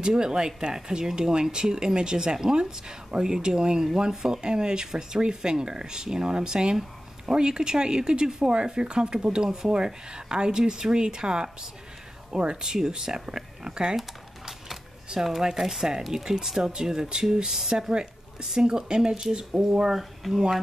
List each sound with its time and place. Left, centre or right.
0.0 s speech: centre
13.9 s typing: centre
15.0 s speech: centre
20.2 s speech: centre